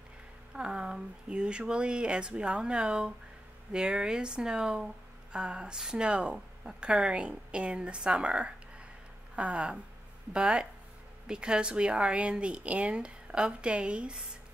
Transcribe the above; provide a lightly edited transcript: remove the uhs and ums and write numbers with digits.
Usually, as we all know, there is no snow occurring in the summer. But because we are in the end of days,